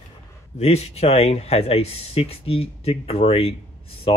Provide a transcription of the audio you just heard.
This chain has a 60-degree side.